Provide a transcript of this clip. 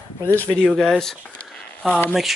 For this video, guys. Make sure.